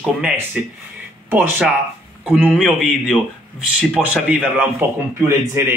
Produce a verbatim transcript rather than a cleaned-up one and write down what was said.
Scommesse, possa con un mio video si possa viverla un po' con più leggerezza.